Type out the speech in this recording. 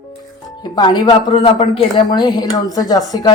हे पाणी वापरून आपण केल्यामुळे हे लोणचं जास्ती काळ.